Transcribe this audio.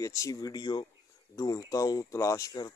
अच्छी वीडियो ढूंढता हूँ, तलाश करता।